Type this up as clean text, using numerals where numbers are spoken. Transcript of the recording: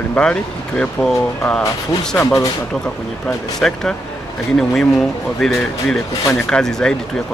Mbalimbali ikiwepo fursa ambazo zinatoka kwenye private sector, lakini umuhimu wa vile vile kufanya kazi zaidi tu ya.